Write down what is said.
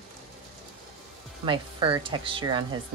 My fur texture on his